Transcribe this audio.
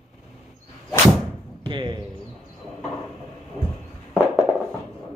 Oke.